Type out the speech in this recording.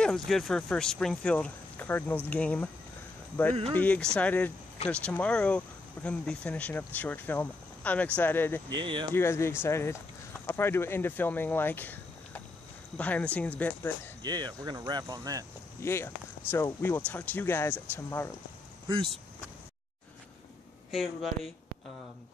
It was good for a first Springfield Cardinals game, but be excited because tomorrow we're going to be finishing up the short film. I'm excited. Yeah. You guys be excited. I'll probably do an end of filming, like behind the scenes bit, but yeah, we're going to wrap on that. Yeah. So we will talk to you guys tomorrow. Peace. Hey everybody.